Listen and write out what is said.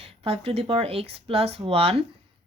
Five to the power x plus one.